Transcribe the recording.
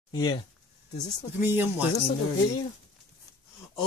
Yeah. Does this look Look at me, I'm white and does this look okay to nerdy. you?